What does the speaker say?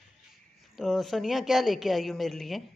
तो सोनिया क्या लेके आई हो मेरे लिए?